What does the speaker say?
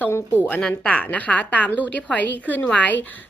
ทรงปู่อนันตะนะคะ ตามรูปที่พลอยลี่ขึ้นไว้